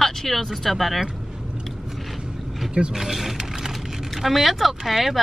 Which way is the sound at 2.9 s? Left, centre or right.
Centre.